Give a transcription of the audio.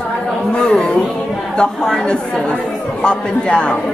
Move the harnesses up and down.